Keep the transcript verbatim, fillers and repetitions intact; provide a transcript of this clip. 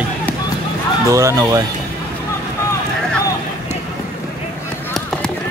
दो रन हो गए।